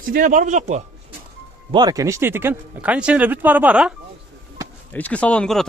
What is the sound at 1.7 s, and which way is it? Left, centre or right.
Speech, centre.